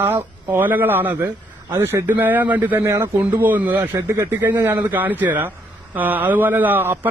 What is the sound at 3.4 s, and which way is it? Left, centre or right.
Speech, right.